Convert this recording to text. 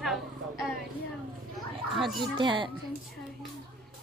Ho tsis tiag.